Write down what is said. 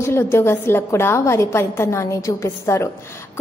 ఉద్యోగస్తులకు కూడా వారి పనితనాన్ని చూపిస్తారు.